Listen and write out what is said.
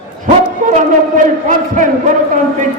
শতকরা 90% গণতান্ত্রিক।